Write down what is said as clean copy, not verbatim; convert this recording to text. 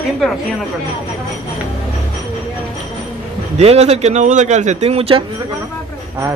Pero sí, no calcetín. Diego es el que no usa calcetín, mucha. Ah,